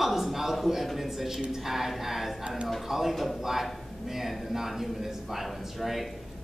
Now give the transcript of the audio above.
This Malaku evidence that you tag as, I don't know, calling the black man the non-human is violence, right?